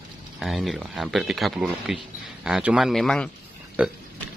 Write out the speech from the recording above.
Nah, ini loh, hampir 30 lebih. Nah, cuman memang.